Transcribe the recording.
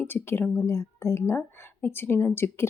ಚುಕ್ಕಿ ರಂಗೋಲಿ ಹಾಕ್ತಾಯಿಲ್ಲ. ಆ್ಯಕ್ಚುಲಿ ನಾನು ಚುಕ್ಕಿ.